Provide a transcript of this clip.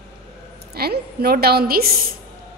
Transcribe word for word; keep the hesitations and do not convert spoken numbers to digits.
And note down this.